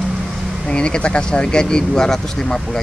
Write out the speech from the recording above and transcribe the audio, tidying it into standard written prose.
Yang ini kita kasih harga di 250.